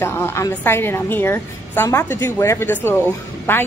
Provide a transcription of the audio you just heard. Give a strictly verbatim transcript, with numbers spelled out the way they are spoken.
Y'all, I'm excited I'm here. So I'm about to do whatever this little bike.